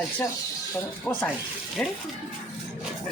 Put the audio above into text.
છે, પોસાય. રેડી.